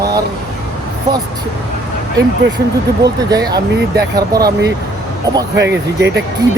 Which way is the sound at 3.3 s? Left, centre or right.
Centre.